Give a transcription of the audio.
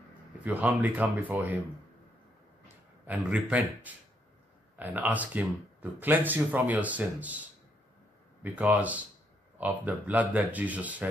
If you humbly come before Him and repent and ask Him to cleanse you from your sins because of the blood that Jesus shed.